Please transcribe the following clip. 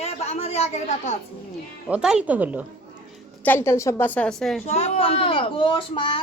আমার আগের বাটা আছে। ও তাইলে তো হলো, চাল টাল সব বাসা আছে। সব কমপ্লিট, গোশ মাছ।